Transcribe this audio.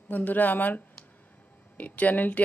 বন্ধুরা, আমার চ্যানেলটি।